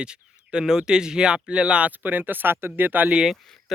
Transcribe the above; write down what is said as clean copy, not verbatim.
तर नवतेज हे आपल्याला आजपर्यंत साथ देत आली आहे. तर.